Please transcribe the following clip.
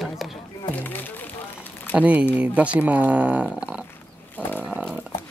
हजुर। अनि दसैँमा।